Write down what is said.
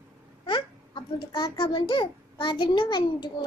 அப்போ காக்கா வந்து பதுன்னு வந்து.